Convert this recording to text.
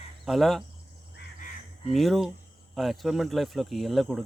అలా మీరు ఆ ఎక్స్పెరిమెంట్ లైఫ్లోకి వెళ్ళకూడదు.